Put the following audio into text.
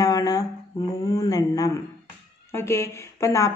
ആണ്? 3 എണ്ണം. ഓക്കെ, അപ്പം.